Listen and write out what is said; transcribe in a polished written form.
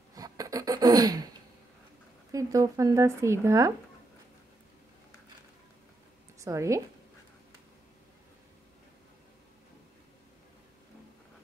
फिर 2 फंदा सीधा, सॉरी।